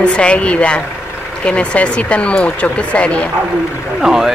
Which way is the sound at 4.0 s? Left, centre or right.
Centre.